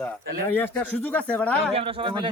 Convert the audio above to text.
একটা সুযোগ আছে বড়া। আমরা সবাই মিলে।